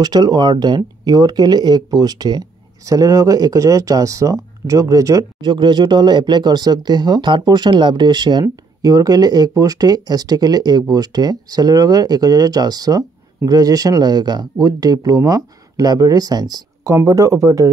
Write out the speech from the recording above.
Hostel warden UR के लिए एक पोस्ट है, सैलरी होगा 1400। जो ग्रेजुएट वाला अप्लाई कर सकते हो। Third position librarian, UR के लिए एक पोस्ट है, ST के लिए एक पोस्ट है, सैलरी होगा 1400, ग्रेजुएशन लगेगा with diploma library science. Computer operator।